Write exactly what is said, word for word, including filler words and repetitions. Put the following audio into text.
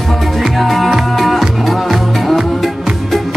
Dinger.